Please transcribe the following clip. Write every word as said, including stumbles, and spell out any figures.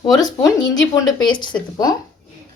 ஒரு ஸ்பூன் இஞ்சி பூண்டு பேஸ்ட் சேர்த்துப்போம்.